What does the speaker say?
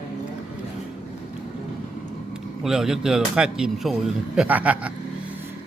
บ่แล้วจักเทื่อค่าจิ้มโซ่อยู่นี่